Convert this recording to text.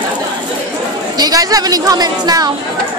Do you guys have any comments now?